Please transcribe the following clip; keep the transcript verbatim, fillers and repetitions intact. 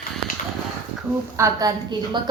खूप आकांत केली. मग.